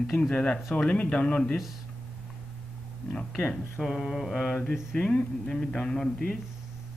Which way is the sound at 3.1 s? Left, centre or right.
Left.